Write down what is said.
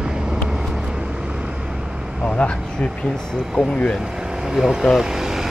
好啦，去平实公园有个。